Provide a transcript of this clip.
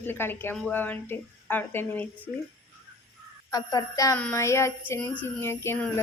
കളിക്കാൻ പോകാൻ വേണ്ടിയിട്ട് അവിടെ തന്നെ വെച്ച്. അപ്പുറത്തെ അമ്മായി അച്ഛനും ചിന്നിയൊക്കെയാണ് ഉള്ളത്.